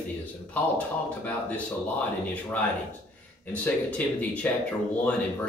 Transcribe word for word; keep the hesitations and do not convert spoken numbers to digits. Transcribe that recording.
Is. And Paul talked about this a lot in his writings. In Second Timothy chapter one and verse